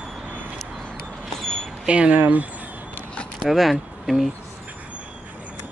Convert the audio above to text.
And, hold on, let me.